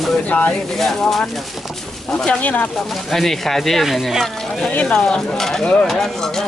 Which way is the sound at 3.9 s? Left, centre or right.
Centre.